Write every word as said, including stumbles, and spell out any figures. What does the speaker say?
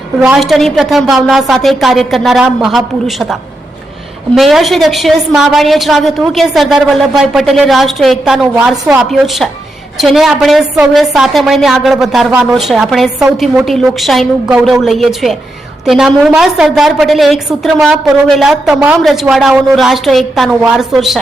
રાષ્ટ્રની પ્રથમ ભાવના સાથે કાર્ય કરનારા મહાપુરુષ હતા. મેયર શ્રી દક્ષેશ માવાણીએ જણાવ્યું હતું કે સરદાર વલ્લભભાઈ પટેલે રાષ્ટ્રીય એકતાનો વારસો આપ્યો છે, જેને આપણે સૌએ સાથે મળીને આગળ વધારવાનો છે. આપણે સૌથી મોટી લોકશાહીનું ગૌરવ લઈએ છીએ. તેના મૂળમાં સરદાર પટેલે એક સૂત્રમાં પરોવેલા તમામ રજવાડાઓનો રાષ્ટ્ર એકતાનો વારસો છે.